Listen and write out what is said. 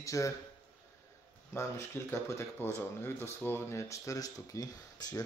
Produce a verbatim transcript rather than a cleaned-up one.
Widzicie, mam już kilka płytek położonych, dosłownie cztery sztuki. Przyjechałem.